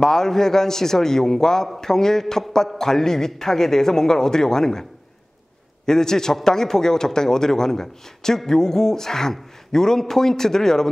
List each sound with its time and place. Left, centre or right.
0.0 s speech: centre
5.9 s speech: centre